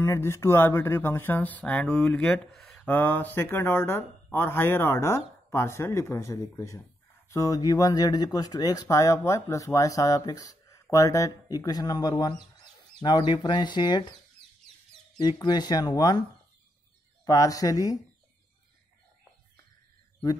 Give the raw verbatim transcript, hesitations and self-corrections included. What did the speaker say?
These two arbitrary functions and we will get uh, second order or higher order partial differential equation. So given z is equals to x phi of y plus y psi of x, call it at equation number one. Now differentiate equation one partially.